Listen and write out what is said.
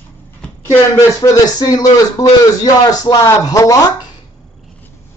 Canvas for the St. Louis Blues, Jaroslav Halak.